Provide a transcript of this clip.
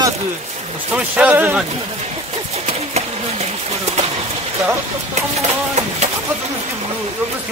Iştən şə zınəni.